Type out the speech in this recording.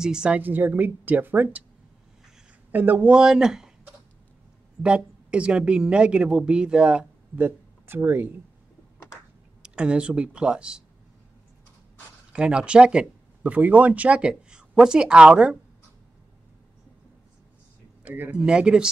These signs in here are going to be different. And the one that is going to be negative will be the 3. And this will be plus. Okay, now check it. Before you go and check it. What's the outer? Negative.